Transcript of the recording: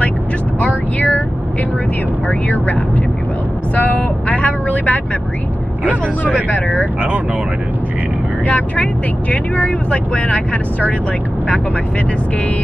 Like just our year in review, our year wrapped, if you will. So I have a really bad memory. You have a little bit better. I don't know what I did in January. Yeah, I'm trying to think. January was like when I kind of started like back on my fitness game.